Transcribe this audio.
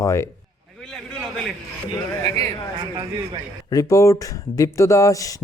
হয়। Report Dipta Das.